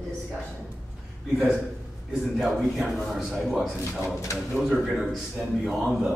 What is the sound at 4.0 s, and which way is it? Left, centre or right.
Speech, left.